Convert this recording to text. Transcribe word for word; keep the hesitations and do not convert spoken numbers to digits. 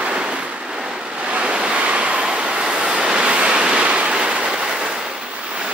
(no speech)